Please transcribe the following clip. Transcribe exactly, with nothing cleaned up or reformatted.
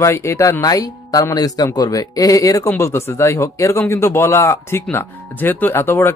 ভাই এটা নাই তার মানে স্ক্যাম করবে, এরকম বলতেছে। যাই হোক, এরকম কিন্তু বলা ঠিক না, যেহেতু এত বড়।